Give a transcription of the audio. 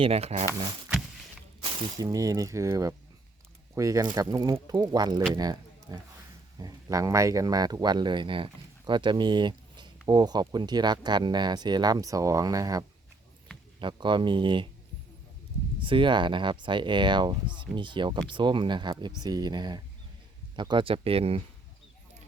นี่นะครับนะ พี่คิมมี่นี่คือแบบ คุยกันกับนุกๆทุกวันเลยนะ หลังไมค์กันมาทุกวันเลยนะก็จะมีโปรขอบคุณที่รักกันนะฮะเซรั่ม2นะครับ แล้วก็มี เสื้อนะครับไซส์ L มีเขียวกับส้มนะครับ FC นะฮะ แล้วก็จะเป็น